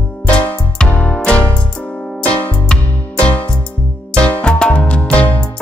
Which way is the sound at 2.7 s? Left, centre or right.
Left.